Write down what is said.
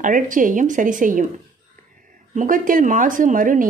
அழற்சியையும் சரி செய்யும். முகத்தில் மாசு மறு.